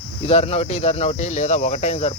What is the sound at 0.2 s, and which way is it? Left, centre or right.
Speech, left.